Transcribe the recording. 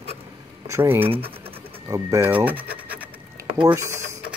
Train, a bell, horse.